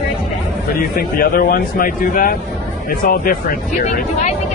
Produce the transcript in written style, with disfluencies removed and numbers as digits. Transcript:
But do you think the other ones might do that? It's all different here, right? Do I think